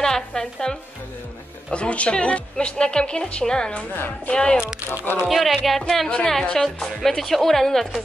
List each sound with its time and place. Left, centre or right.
0.0 s speech: centre
1.7 s a woman's voice: left
5.2 s speech: centre
6.0 s a woman's voice: centre